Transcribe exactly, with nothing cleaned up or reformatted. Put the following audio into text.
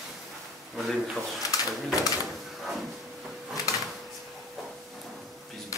Валерий Михайлович, возьмите. Письма.